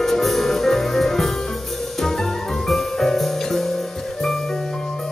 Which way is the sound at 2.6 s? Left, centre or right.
Centre.